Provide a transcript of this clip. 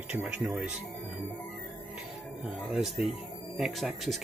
Too much noise. There's the X-axis.